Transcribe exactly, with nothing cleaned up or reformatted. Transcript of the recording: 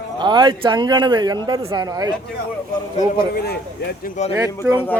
ആയ് ചങ്കണത് എന്തൊരു സാധനം! ആയ് സൂപ്പർ. ഏറ്റവും.